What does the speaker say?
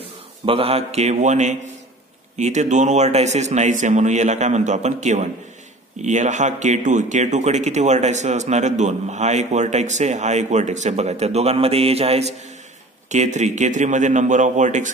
बघा, हा K1 आहे, इथे दोन व्हर्टायसेस नाहीच आहे, म्हणून याला काय म्हणतो आपण? K1. याला हा K2. K2 कडे किती व्हर्टायसेस असणार आहे? दोन. हा एक व्हर्टेक्स आहे, हा एक व्हर्टेक्स आहे. बघा, त्या दोघांमध्ये एज आहेच. K3, K3 मध्ये number of vertex.